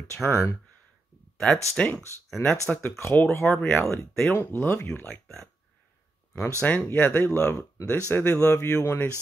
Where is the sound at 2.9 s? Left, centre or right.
Left.